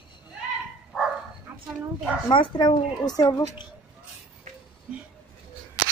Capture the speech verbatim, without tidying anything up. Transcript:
A tia não deixa. Mostra o, o seu look.